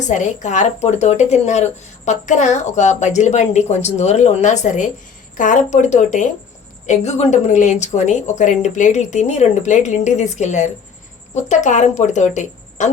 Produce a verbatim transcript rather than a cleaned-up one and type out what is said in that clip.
సరే కారప్పొడితోటే తిన్నారు. పక్కన ఒక బజ్జీల బండి కొంచెం దూరంలో ఉన్నా సరే కారప్పొడితోటే ఎగ్గు గుంట పునుగులు వేయించుకొని ఒక రెండు ప్లేట్లు తిని రెండు ప్లేట్లు ఇంటికి తీసుకెళ్ళారు, ఉత్త కారం పొడితోటి.